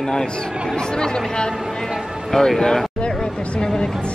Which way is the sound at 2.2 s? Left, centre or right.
Centre.